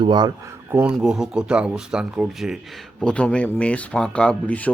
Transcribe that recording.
বুধবার কোন গ্রহ কোথায় অবস্থান করছে। প্রথমে মেষ ফাঁকা, বৃষ।